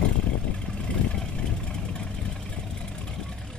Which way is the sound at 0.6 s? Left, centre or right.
Centre.